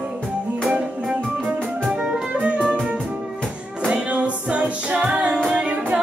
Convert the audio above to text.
Ain't no sunshine when you're gone.